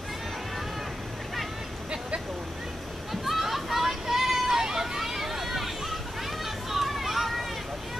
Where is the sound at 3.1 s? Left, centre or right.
Centre.